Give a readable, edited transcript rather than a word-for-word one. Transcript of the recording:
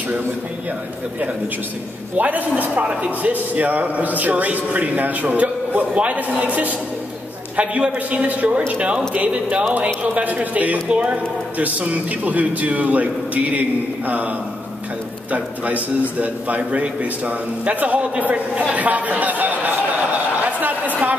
Room with me? Yeah, I think that'd be kind of interesting. Why doesn't this product exist? Yeah, I was just saying, this is pretty natural. Why doesn't it exist? Have you ever seen this, George? No. David? No. Angel investors? Dave McClure? There's some people who do like dating kind of devices that vibrate based on... That's a whole different conference. That's not this conference.